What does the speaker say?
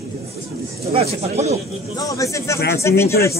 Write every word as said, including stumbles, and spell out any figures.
Ça va, c'est pas trop lourd. Non, mais c'est faire ça fait du.